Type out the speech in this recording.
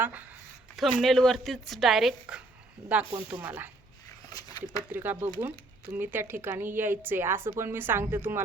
थंबनेलवरतीच direct दाखवून तुम्हाला ती पत्रिका बघून तुम्ही त्या ठिकाणी यायचे असं पण मी सांगते तुम्हाला.